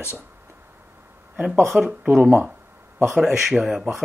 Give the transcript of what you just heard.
Yəni, baxır duruma, baxır əşyaya, baxır.